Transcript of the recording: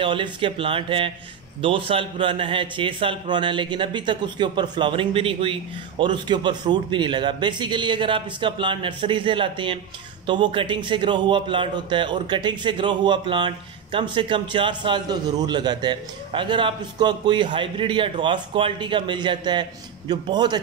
Olives के plant हैं, 2 साल पुराना है, 6 साल पुराना है, लेकिन अभी तक उसके ऊपर फ्लावरिंग भी नहीं हुई और उसके ऊपर फ्रूट भी नहीं लगा। बेसिकली अगर आप इसका प्लांट नर्सरी से लाते हैं तो वो कटिंग से ग्रो हुआ प्लांट होता है और कटिंग से ग्रो हुआ प्लांट कम से कम 4 साल तो ज़रूर लगाता है। अगर आप इसको कोई हाइब्रिड या ड्वार्फ क्वालिटी का मिल जाता है जो बहुत।